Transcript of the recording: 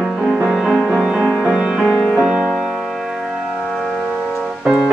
(no speech)